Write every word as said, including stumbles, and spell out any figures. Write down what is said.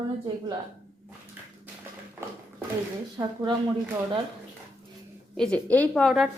যেগুলা, এই যে সাকুরা মুড়ি পাউডার, এই যে এই পাউডার।